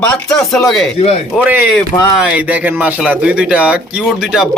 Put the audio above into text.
বাচ্চা আছে লগে। জি ভাই। ওরে ভাই দেখেন মাশাআল্লাহ, দুই দুইটা কিউট দুইটা।